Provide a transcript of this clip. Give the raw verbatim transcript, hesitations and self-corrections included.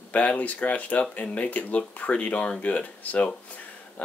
Badly scratched up and make it look pretty darn good. So.